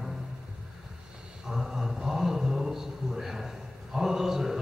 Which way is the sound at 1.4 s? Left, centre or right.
Centre.